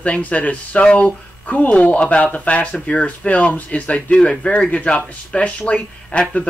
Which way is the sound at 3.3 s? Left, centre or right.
Left.